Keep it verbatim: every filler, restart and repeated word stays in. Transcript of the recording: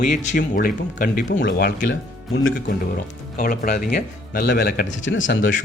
முயற்சியும் உழைப்பும் கண்டிப்பாக உங்களை வாழ்க்கையில் முன்னுக்கு கொண்டு வரும். கவலைப்படாதீங்க. நல்ல வேலை கிடச்சிச்சின்னு சந்தோஷம்.